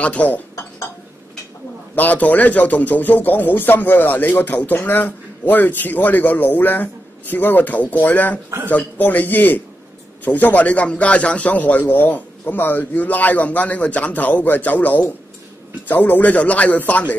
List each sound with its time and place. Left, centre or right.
0.0 s a man's voice: centre
2.0 s a man's voice: left